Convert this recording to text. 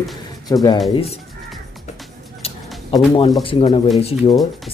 So guys, अब म unboxing गर्न गइरहेको छु यो।